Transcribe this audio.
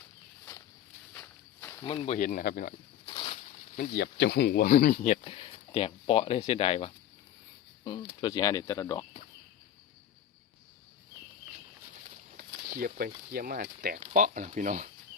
มันบ่เห็นนะครับพี่น้อง มันเหยียบจมูกว่ามันมีเห็ดแตกเปาะเลยเสียดายวะ ชั่วสิหาเด็ดแต่ละดอก เคลียร์ไปเคลียร์มาแตกเปาะนะพี่น้อง